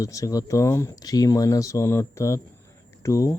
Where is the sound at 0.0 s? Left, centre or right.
Centre.